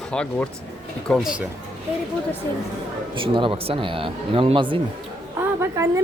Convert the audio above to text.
Hogwarts Icons'u. Harry Potter serisi. Şunlara baksana ya. İnanılmaz değil mi? Aa bak annem.